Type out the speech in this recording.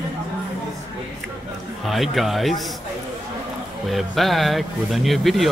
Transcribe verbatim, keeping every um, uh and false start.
Hi guys, we're back with a new video.